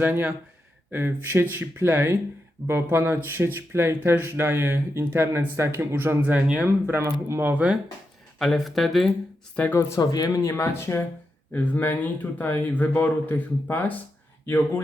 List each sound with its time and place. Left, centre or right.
0.0 s speech: right
7.4 s speech: right
8.4 s speech: centre
9.6 s speech: left
10.0 s speech: left
10.6 s speech: left
11.5 s speech: left